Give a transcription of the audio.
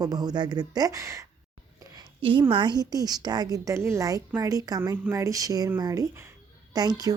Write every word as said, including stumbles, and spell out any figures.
ಬಹುದಾಗಿರುತ್ತೆ. ಈ ಮಾಹಿತಿ ಇಷ್ಟ ಆಗಿದ್ದಲ್ಲಿ ಲೈಕ್ ಮಾಡಿ, ಕಮೆಂಟ್ ಮಾಡಿ, ಶೇರ್ ಮಾಡಿ. Thank you.